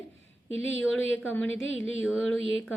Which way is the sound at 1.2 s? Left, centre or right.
Centre.